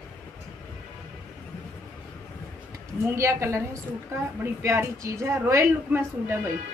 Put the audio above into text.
मूंगिया colour है suit का, बड़ी प्यारी चीज है, रॉयल लुक में सूट है भाई।